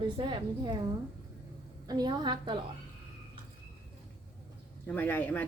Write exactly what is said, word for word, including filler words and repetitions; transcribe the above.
แซ่บมันแข็ง อันนี้เขาฮักตลอด ทำไมไรมา